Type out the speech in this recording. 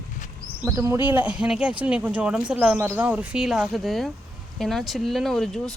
But முடியல எனக்கே. Actually நீ கொஞ்சம் உடம்பு சரியில்லாத மாதிரி தான் ஒரு ஃபீல் ஆகுது. ஏன்னா சில்லுன்னு ஒரு ஜூஸ்.